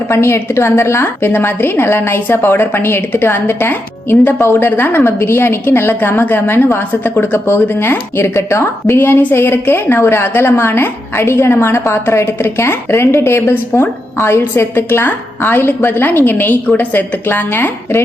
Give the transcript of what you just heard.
பண்ணி எடுத்துட்டு வந்துடலாம். இந்த மாதிரி நல்லா நைஸா பவுடர் பண்ணி எடுத்துட்டு வந்துட்டேன். இந்த பவுடர் தான் நம்ம பிரியாணிக்கு நல்ல கம கமன்னு வாசத்தை கொடுக்க போகுதுங்க. இருக்கட்டும். பிரியாணி செய்யறதுக்கு நான் ஒரு அகலமான அடிகனமான பாத்திரம் எடுத்திருக்கேன். 2 table spoon oil சேர்த்துக்கலாம். ஆயிலுக்கு பதிலாக நீங்க நெய் கூட சேர்த்துக்கலாங்க.